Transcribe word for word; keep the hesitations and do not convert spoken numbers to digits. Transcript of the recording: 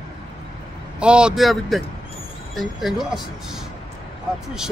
All day, every day. And, and glasses. I appreciate.